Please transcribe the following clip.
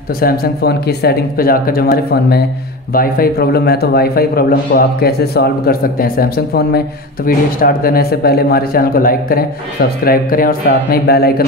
तो Samsung phone की settings पे जाकर जो हमारे फ़ोन में वाईफाई प्रॉब्लम है तो वाईफाई प्रॉब्लम को आप कैसे सॉल्व कर सकते हैं सैमसंग फ़ोन में। तो वीडियो स्टार्ट करने से पहले हमारे चैनल को लाइक करें, सब्सक्राइब करें और साथ में ही बेल आइकन।